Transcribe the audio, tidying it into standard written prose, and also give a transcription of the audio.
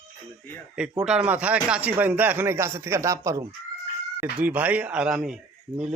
এই কোটার মাথায় কাঁচি বাইন্দা এখন এই গাছের থেকে ডাব পারুম। দুই ভাই আর আমি মিলে।